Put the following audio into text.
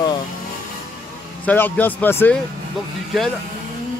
Ça a l'air de bien se passer, donc nickel.